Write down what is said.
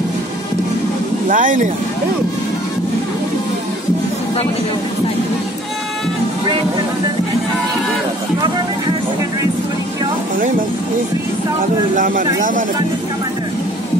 Line ya. Lama, lama.